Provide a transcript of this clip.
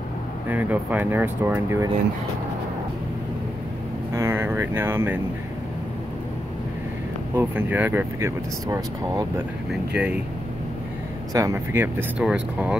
Then we go find another store and do it in. Alright, right now I'm in Loaf and Jug, I forget what the store is called, but I'm in J. Something, I forget what the store is called.